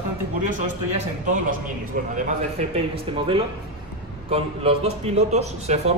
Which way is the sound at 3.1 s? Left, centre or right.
Centre.